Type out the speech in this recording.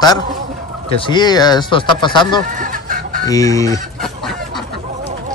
Que sí, esto está pasando y.